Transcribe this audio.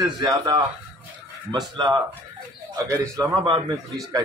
ज़्यादा मसला अगर इस्लामाबाद में पुलिस का।